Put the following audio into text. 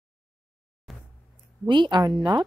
We are not.